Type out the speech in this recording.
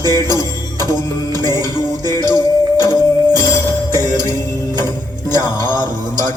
തെടുക്കുന്നെഴുതെടുക്കുന്നെറിഞ്ഞ് ഞാറ്.